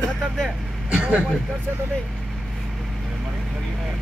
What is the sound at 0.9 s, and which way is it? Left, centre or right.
Speech, centre.